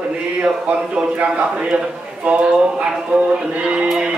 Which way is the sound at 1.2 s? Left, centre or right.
Right.